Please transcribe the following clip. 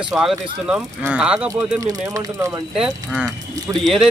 స్వాగతిస్తున్నాం. కాకపోతే మేము ఏమంటున్నామంటే ఇప్పుడు ఏదైతే